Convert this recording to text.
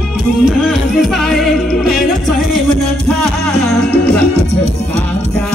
หนุ่มหน้าใสๆแต่น้ำใจมันนาค่า กลับมาเถิดการดา